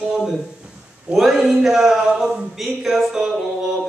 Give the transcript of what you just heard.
وإلى ربك فارغب.